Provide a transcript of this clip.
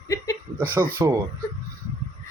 দেখছো?